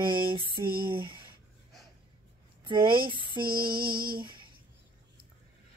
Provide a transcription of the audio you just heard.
Daisy. Daisy.